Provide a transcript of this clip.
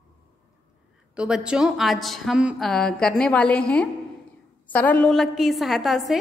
तो बच्चों, आज हम करने वाले हैं सरल लोलक की सहायता से।